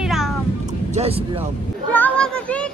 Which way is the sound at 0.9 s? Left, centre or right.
Centre.